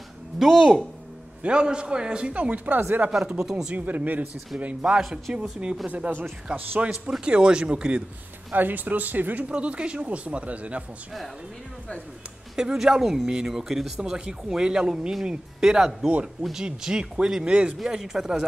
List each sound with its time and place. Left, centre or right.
0.4 s speech: centre
1.4 s a man's voice: centre
3.1 s speech: centre
3.7 s a man's voice: right
5.3 s speech: centre
5.9 s a man's voice: right
6.5 s a man's voice: centre
8.5 s speech: right
9.5 s a man's voice: right
12.5 s speech: centre
17.7 s speech: centre